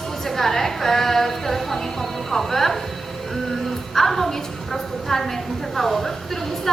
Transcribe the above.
Swój zegarek w telefonie komórkowym, albo mieć po prostu timer interwałowy, w którym ustawić.